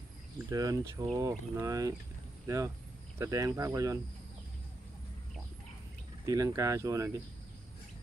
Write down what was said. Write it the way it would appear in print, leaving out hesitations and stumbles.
เดินโชว์หน่อยเร็วแสดงภาพยนตร์ ตีลังกาโชว์หน่อยดิ